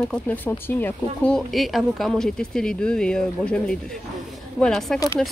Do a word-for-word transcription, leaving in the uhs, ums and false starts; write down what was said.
cinquante-neuf centimes, il y a coco et avocat. Moi j'ai testé les deux et euh, bon, j'aime les deux. Voilà, cinquante-neuf.